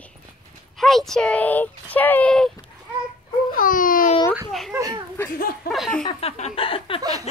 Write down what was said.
Hi, Chewy. Chewy. Oh.